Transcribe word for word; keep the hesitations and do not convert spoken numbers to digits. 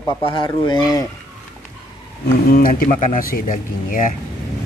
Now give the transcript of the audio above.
Papa Haru eh. Mm-mm, nanti makan nasi daging ya.